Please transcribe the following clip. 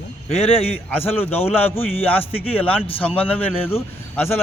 వేరే అసలు దౌలాకు ఈ ఆస్తికి ఎలాంటి సంబంధమే లేదు. అసలు.